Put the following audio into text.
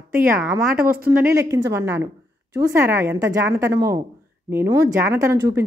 అత్తయ్య ఆ మాట వస్తుందనే లెక్కించమన్నాను. చూసారా ఎంత జానతనమో. నేను జానతనం చూపించ.